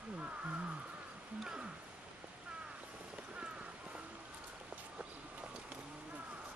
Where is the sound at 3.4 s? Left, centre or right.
Right.